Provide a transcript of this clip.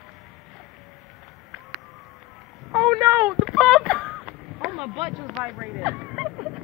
Oh no, the pump! Oh, my butt just vibrated.